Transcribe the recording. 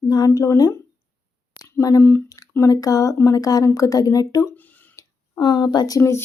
దాంట్లోనే మనం మన కారంకు తగినట్టు పచ్చిమిర్చి.